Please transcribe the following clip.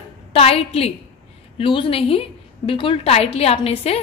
Tightly, loose नहीं, बिल्कुल tightly आपने इसे।